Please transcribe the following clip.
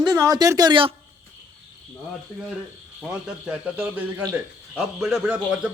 എന്ത് നാട്ടുകാർക്ക് അറിയാ? നാട്ടുകാര് മാത്രം ചേട്ടത്തറ പേരിക്കണ്ടേ? അവിടെ ഇവിടെ.